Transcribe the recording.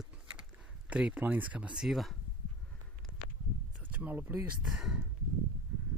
Tri planinska masiva. Sad ću malo bližiti.